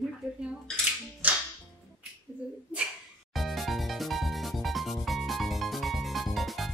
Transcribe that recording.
Mieux que rien. Désolée.